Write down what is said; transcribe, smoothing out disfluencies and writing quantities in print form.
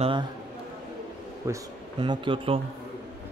Nada, pues uno que otro.